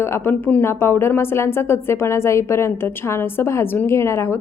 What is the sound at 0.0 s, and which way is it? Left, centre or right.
A woman's voice, left.